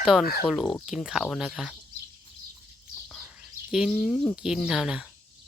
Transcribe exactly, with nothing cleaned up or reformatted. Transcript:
ตอนโคโลกินข้าวนะคะ กินกินเฮานะ